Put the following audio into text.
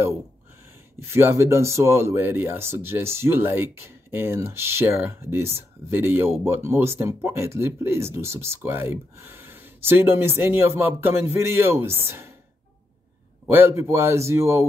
If you haven't done so already, I suggest you like and share this video, but most importantly, please do subscribe so you don't miss any of my upcoming videos. Well, people, as you